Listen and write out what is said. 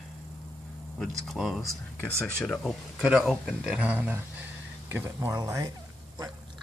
Lid's closed. I guess I should have could have opened it, huh, to give it more light. But